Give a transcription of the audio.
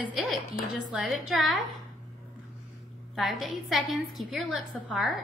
Is it. You just let it dry. 5 to 8 seconds. Keep your lips apart.